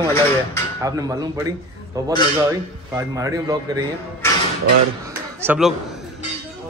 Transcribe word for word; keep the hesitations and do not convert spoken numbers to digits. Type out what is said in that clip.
अलग है, आपने मालूम पड़ी तो बहुत मज़ा आई। तो आज मारवाड़ी में ब्लॉग कर रही हैं और सब लोग।